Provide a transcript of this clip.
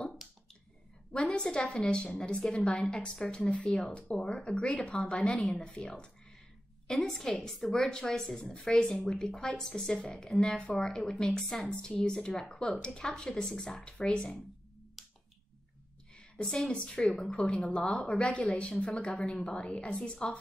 When there's a definition that is given by an expert in the field or agreed upon by many in the field, in this case, the word choices and the phrasing would be quite specific, and therefore it would make sense to use a direct quote to capture this exact phrasing. The same is true when quoting a law or regulation from a governing body, as these often